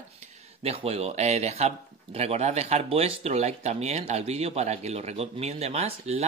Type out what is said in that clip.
De juego. Recordad dejar vuestro like también al vídeo para que lo recomiende más la